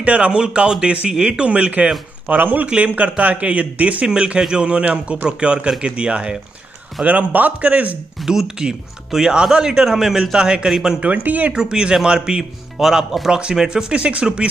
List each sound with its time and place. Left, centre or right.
0.0 s speech: right
2.2 s a man's voice: right
2.7 s speech: right
4.1 s speech: centre
7.1 s a man's voice: right
8.3 s speech: centre
11.2 s a man's voice: right
11.5 s speech: centre
12.7 s speech: centre
13.3 s speech: centre